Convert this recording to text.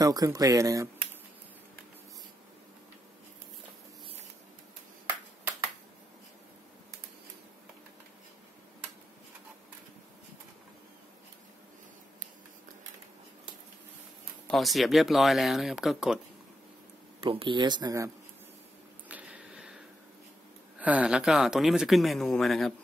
เข้าเครื่อง Play นะครับ พอเสียบเรียบร้อยแล้วนะครับ ก็กด ปุ่ม PS นะครับ แล้วก็ตรงนี้มันจะขึ้นเมนูมานะครับ